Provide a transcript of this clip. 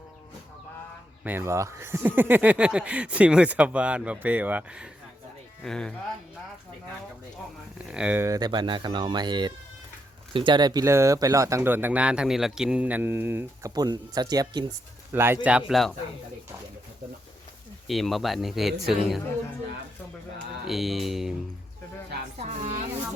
แม่นบ่ สีมือชาวบ้านบ่เป้วะ เออ เออ แต่บ้านนาขนอมมาเฮ็ด ถึงเจ้าได้ปีเลอไปเลาะตั้งโดนตั้งนาน ทางนี้ละกินอันกระปุ้นสาวเจี๊ยบกินหลายจับแล้ว อิ่มบ่บัดนี้คือเฮ็ดซึ้งอยู่ อิ่ม